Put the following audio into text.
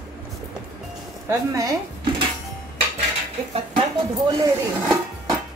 अब मैं ये पत्ता को धो ले रही हूँ।